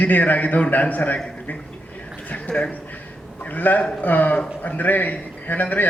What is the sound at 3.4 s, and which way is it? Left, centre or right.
A man's voice, left.